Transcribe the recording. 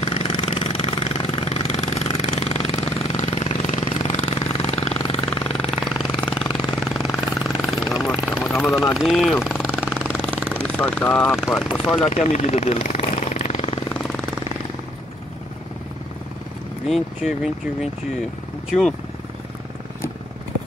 Calma, calma, calma, danadinho. Vou soltar, rapaz. Vou só olhar aqui a medida dele. 20, 20, 20, 21.